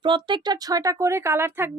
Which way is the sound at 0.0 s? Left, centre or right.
Right.